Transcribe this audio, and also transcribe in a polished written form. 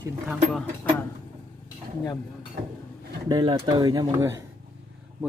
Chiến thắng qua, à nhầm, đây là tời nha mọi người.